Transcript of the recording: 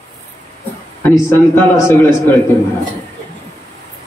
आणि संताला सगळंच कळते महाराज.